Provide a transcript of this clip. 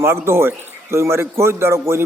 માગતો હોય તો એ મારી કોઈ જ દાડો કોઈની.